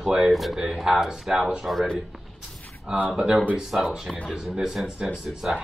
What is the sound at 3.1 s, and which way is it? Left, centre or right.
Speech, centre.